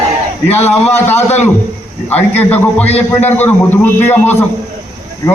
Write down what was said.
ఇవాళ అవ్వ తాతలు అడిగి ఎంత గొప్పగా చెప్పిండు అనుకోను, ముద్దు ముద్దుగా మోసం.